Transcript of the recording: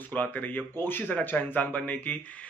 मुस्कुराते रहिए, कोशिश एक अच्छा इंसान बनने की।